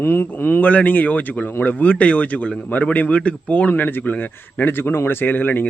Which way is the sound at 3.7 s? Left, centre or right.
Left.